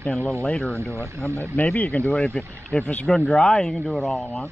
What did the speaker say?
In a little later and do it. Maybe you can do it if it's good and dry. You can do it all at once.